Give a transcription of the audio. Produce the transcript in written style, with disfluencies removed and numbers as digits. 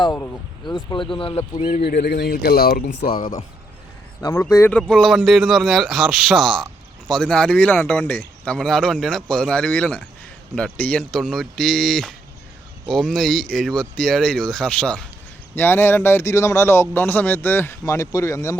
എല്ലാവർക്കും ജ്യോതിസ് പള്ളിക്ക് നല്ല പുതിയൊരു വീഡിയോയിലേക്ക് നിങ്ങൾക്ക് എല്ലാവർക്കും സ്വാഗതം. നമ്മളിപ്പോൾ ഈ ട്രിപ്പുള്ള വണ്ടി എന്ന് പറഞ്ഞാൽ ഹർഷ 14 വീലാണ് കേട്ടോ വണ്ടി. തമിഴ്നാട് വണ്ടിയാണ്, 14 വീലാണ്. ഉണ്ടോ TN 91 E 7720 Harsha. ഞാൻ 2020 നമ്മുടെ ലോക്ക്ഡൗൺ സമയത്ത് മണിപ്പൂർ അന്ന്.